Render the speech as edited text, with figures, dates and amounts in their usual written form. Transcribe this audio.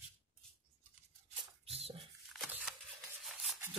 Все.